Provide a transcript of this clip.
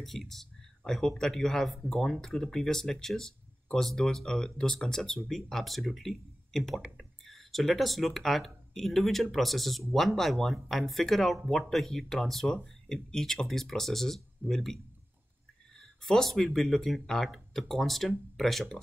Heats. I hope that you have gone through the previous lectures because those concepts will be absolutely important. So let us look at individual processes one by one and figure out what the heat transfer in each of these processes will be. First, we'll be looking at the constant pressure process.